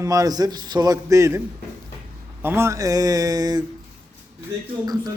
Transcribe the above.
Maalesef solak değilim. Ama Zeki oldum.